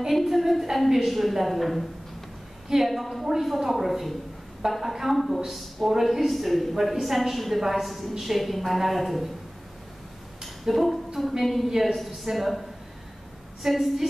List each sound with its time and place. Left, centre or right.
0.1 s speech: centre
10.4 s a sound: centre
11.1 s speech: centre